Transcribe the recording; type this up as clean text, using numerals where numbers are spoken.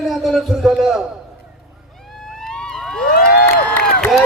आंदोलन सुरू झालं.